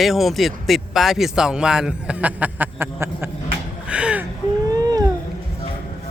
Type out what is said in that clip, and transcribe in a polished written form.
โฮมติดป้ายผิด2 วัน